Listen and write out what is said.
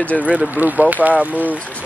It just really blew both our moves.